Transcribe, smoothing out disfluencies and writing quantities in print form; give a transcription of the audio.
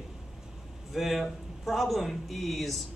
The problem is